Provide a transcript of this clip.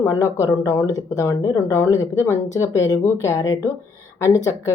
మళ్ళీ ఒక 2 రౌండ్లు తిప్పుదామండి. 2 రౌండ్లు తిప్పితే మంచిగా పెరుగు, క్యారెట్ అన్నీ చక్కగా.